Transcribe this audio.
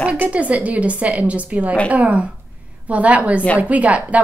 What good does it do to sit and just be like, oh, well, that was like, that